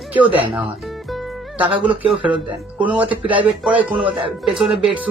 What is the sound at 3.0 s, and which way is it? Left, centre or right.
Speech, centre.